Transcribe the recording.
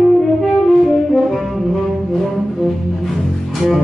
(no speech)